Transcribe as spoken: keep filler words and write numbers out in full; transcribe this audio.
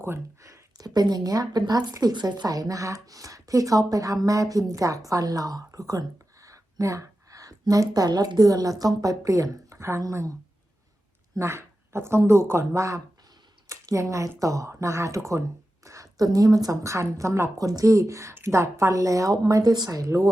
คน จะเป็นอย่างเงี้ยเป็นพลาสติกใสๆนะคะ ที่เขาไปทำแม่พิมพ์จากฟันหล่อทุกคน เนี่ย ในแต่ละเดือนเราต้องไปเปลี่ยนครั้งหนึ่ง นะเราต้องดูก่อนว่า ยังไงต่อนะคะทุกคน ตัวนี้มันสำคัญสำหรับคนที่ดัดฟันแล้วไม่ได้ใส่ลวด